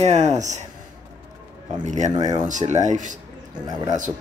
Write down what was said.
Familia 911 Lives, un abrazo.